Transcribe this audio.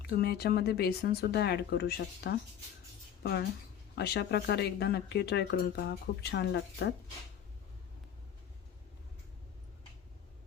तुम्ही याच्यामध्ये बेसनसुद्धा ॲड करू शकता, पण अशा प्रकारे एकदा नक्की ट्राय करून पहा, खूप छान लागतात.